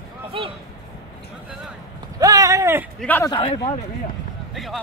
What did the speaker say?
¡Eh! Y gano otra vez, madre mía. Venga, va.